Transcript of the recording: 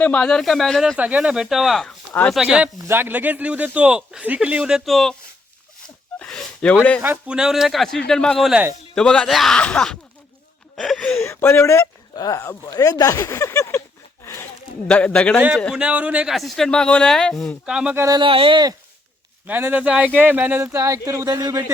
माझ्यासारखा मॅनेजर सगळ्यांना भेटावा. तो सगळे जाग लगेच लिहू देतो, सिक लिहू देतो. एवढे. आणि खास पुण्यावरून एक असिस्टंट मागवलाय. तो बघा, आ! पण एवढे दगडांचे. पुण्यावरून एक असिस्टंट मागवलाय काम करायला. आहे मॅनेजरचं ऐक, आहे मॅनेजरचं ऐक तर उद्या लिहू भेटेल.